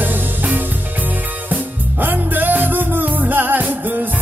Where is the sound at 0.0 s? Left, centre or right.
Right.